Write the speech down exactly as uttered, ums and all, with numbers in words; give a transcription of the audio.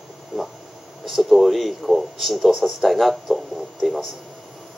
まあ、一通りこう浸透させたいなと思っています。